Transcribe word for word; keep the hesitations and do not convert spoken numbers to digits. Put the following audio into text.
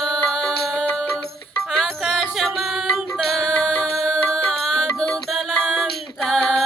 ఆకాశమంతా దూతలంతా.